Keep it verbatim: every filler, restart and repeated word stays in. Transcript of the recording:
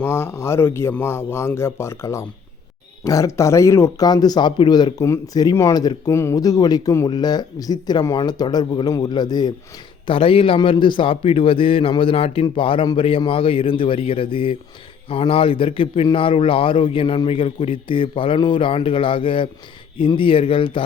ஆரோக்கியமா? வாங்க பார்க்கலாம். தரையில் உட்கார்ந்து சாப்பிடுவதற்கும் செரிமானத்திற்கும் முதுகு வலிக்கும் உள்ள விசித்திரமான தொடர்புகளும் உள்ளது. தரையில் அமர்ந்து சாப்பிடுவது நமது நாட்டின் பாரம்பரியமாக இருந்து வருகிறது. ஆனால் இதற்கு பின்னால் உள்ள ஆரோக்கிய நன்மைகள் குறித்து பல நூறு ஆண்டுகளாக இந்தியர்கள்.